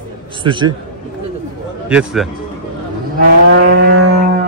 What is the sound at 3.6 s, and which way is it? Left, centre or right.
Vehicle, right.